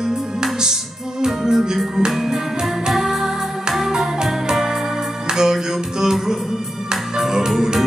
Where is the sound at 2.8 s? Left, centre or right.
Centre.